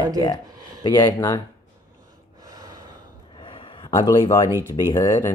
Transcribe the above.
I did. Yeah. But yeah, no. I believe I need to be heard, and